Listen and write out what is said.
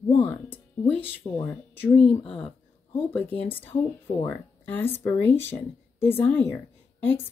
Want, wish for, dream of, hope against, hope for, aspiration, desire,